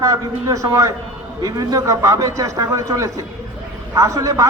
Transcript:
বিভিন্ন সময় বিভিন্নভাবে চেষ্টা করে চলেছে। আসলে।